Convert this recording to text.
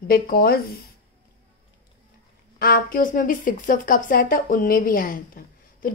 Because आपके उसमें भी 6 ऑफ कप्स आया था, उनमें भी आया था। तो।